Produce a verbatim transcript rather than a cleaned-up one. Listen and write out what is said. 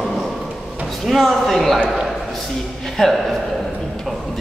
No, it's nothing like that. You see, hell is gonna be problem.